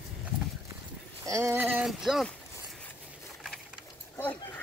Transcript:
And jump. Good.